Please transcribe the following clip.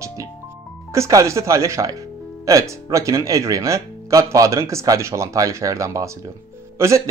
Ciddiyim. Kız kardeşi de Talia Shire. Evet, Rocky'nin Adrian'ı, Godfather'ın kız kardeşi olan Talia Shire'dan bahsediyorum. Özetle.